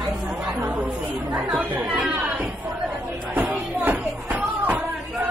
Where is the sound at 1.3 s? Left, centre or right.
Centre.